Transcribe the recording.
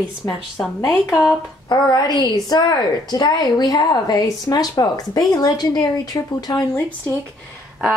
Smash some makeup. Alrighty, so today we have a Smashbox Be Legendary Triple Tone Lipstick.